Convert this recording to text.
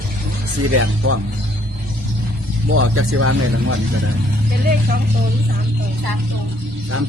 สีแดงพร้อม บ่ออกจากสิวางในรางวัลก็ได้ เป็นเลขสองตัวหรือสามตัว สามตัว สาม